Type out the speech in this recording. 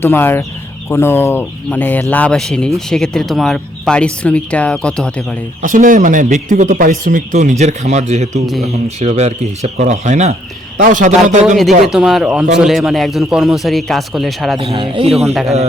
তোমার কোনো মানে লাভ আসেনি, সেক্ষেত্রে তোমার পারিশ্রমিকটা কত হতে পারে? আসলে মানে ব্যক্তিগত পারিশ্রমিক তো নিজের খামার যেহেতু এখন সেভাবে আর কি হিসাব করা হয় না, তাও সাধারণত এদিকে তোমার অঞ্চলে মানে একজন কর্মচারী কাজ করলে সারাদিনে কিরকম টাকা নেয়?